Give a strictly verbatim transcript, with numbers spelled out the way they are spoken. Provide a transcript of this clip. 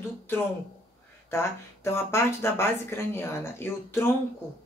Do tronco, tá? Então, a parte da base craniana e o tronco.